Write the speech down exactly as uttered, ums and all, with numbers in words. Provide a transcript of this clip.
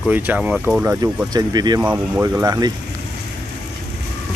អង្គុយចាំកូនអាយុគាត់ចេញពីរៀនម៉ោងប្រាំមួយកន្លះនេះ។